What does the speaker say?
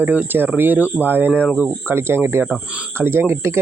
ഒരു ചെറിയൊരു വാവേനെ നമുക്ക് കളിക്കാൻ കിട്ടി കേട്ടോ. കളിക്കാൻ കിട്ടി.